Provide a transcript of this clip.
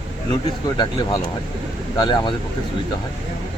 Notice করে ডাকলে ভালো হয়, তাহলে আমাদের পক্ষে সুবিধা হয়।